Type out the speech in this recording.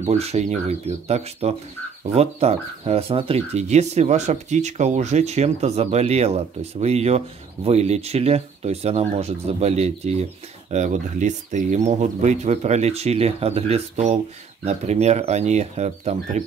Больше и не выпьют. Так что вот так. Смотрите, если ваша птичка уже чем-то заболела, то есть вы ее вылечили, то есть она может заболеть и вот глисты могут быть, вы пролечили от глистов. Например, они там при